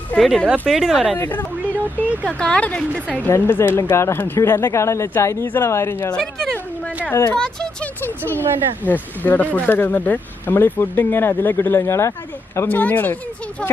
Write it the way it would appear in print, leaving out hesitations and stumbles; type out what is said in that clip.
പേടിയില്ല, ആ പേടിന്ന് പറയാനില്ല. ഉള്ളിലോട്ടേക്ക് കാട് രണ്ട് സൈഡ്. രണ്ട് സൈഡിലും കാടാണ്. ഇവിടെ എന്നെ കാണാനില്ല, ചൈനീസിലെ മാതിരി ഞങ്ങളെ. അതെ. Yes, ഇതിവിടെ ഫുഡൊക്കെ തിന്നിട്ട് നമ്മൾ ഈ ഫുഡ് ഇങ്ങനെ അതിലേക്ക് ഇടില്ല ഞങ്ങളെ. അപ്പൊ മീനുകൾ.